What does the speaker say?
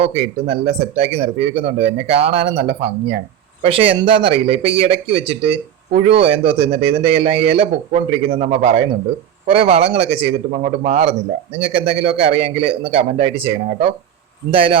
ഒക്കെ ഇട്ട് നല്ല സെറ്റാക്കി നിർത്തിയിരിക്കുന്നുണ്ട് തന്നെ കാണാനും നല്ല ഭംഗിയാണ്. പക്ഷേ എന്താണെന്നറിയില്ല, ഇപ്പം ഈ ഇടയ്ക്ക് വെച്ചിട്ട് പുഴുവോ എന്തോ തിന്നിട്ട് ഇതിന്റെ എല്ലാം ഇല പൊക്കോണ്ടിരിക്കുന്നത് നമ്മൾ പറയുന്നുണ്ട്. കുറേ വളങ്ങളൊക്കെ ചെയ്തിട്ടും അങ്ങോട്ട് മാറുന്നില്ല. നിങ്ങൾക്ക് എന്തെങ്കിലുമൊക്കെ അറിയാമെങ്കിൽ ഒന്ന് കമന്റായിട്ട് ചെയ്യണം കേട്ടോ. എന്തായാലും.